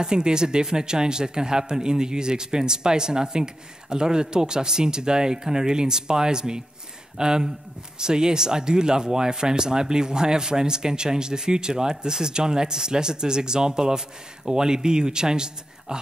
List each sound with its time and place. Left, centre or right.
0.0 s speech: right